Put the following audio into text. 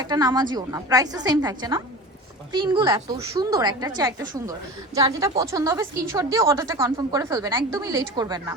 একটা নামাজি ওড়না, প্রাইস তো সেম থাকছে না? প্রিন্টগুলো এত সুন্দর, একটা চেয়ে একটা সুন্দর। যার যেটা পছন্দ হবে স্ক্রিনশট দিয়ে অর্ডারটা কনফার্ম করে ফেলবেন, একদমই লেট করবেন না।